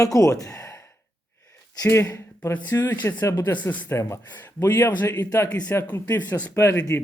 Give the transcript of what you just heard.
Так от, чи працююча це буде система? Бо я вже і так і сяк крутився спереді.